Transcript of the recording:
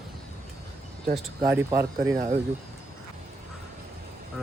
Just ગાડી park કરીને આવ્યો છું.